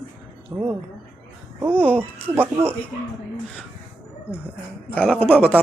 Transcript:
Oo. Oo, tumakbo. Kala ko ba matapos.